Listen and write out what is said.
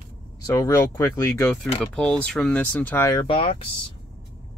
So real quickly go through the pulls from this entire box.